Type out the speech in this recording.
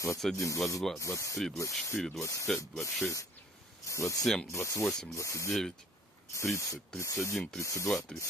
21, 22, 23, 24, 25, 26, 27, 28, 29, 30, 31, 32, 30.